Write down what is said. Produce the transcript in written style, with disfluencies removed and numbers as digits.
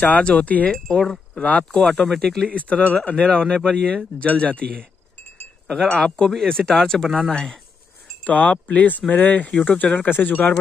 Charge होती है और रात को ऑटोमेटिकली इस तरह अंधेरा होने पर ये जल जाती है। अगर आपको भी ऐसी टार्च बनाना है तो आप प्लीज़ मेरे यूट्यूब चैनल कैसे जुगाड़।